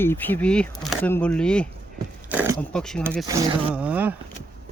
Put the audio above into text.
EPB assembly unboxing 하겠습니다.